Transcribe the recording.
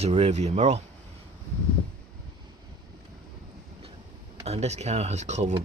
The rear view mirror. And this car has covered